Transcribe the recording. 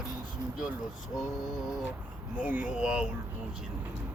어린 시절로서 목 놓아 울부짖는.